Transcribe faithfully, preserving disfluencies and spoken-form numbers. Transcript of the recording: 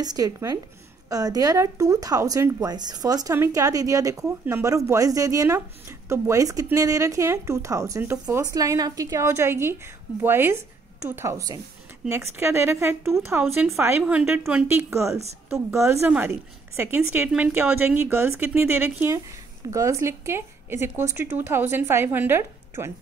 Statement, there are two thousand boys. First हमें क्या दे दिया, देखो number of boys दे दिए ना, तो बॉयज कितने दे रखे हैं, टू थाउजेंड। तो फर्स्ट लाइन आपकी क्या हो जाएगी, boys two thousand. Next क्या दे रखा है, two thousand five hundred twenty girls. तो गर्ल्स हमारी सेकंड स्टेटमेंट क्या हो जाएंगी, गर्ल्स कितनी दे रखी हैं, गर्ल्स लिख के is equal to two thousand five hundred twenty.